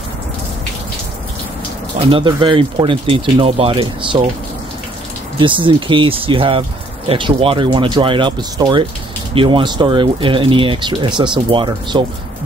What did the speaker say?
Another very important thing to know about it. So this is in case you have extra water, you want to dry it up and store it. You don't want to store any extra excessive water. So